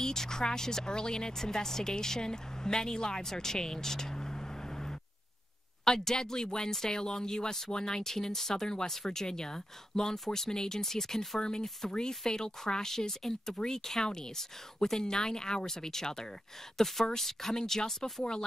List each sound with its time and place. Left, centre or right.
0.0 s a woman's voice: centre
3.3 s vehicle: centre
5.9 s a woman's voice: centre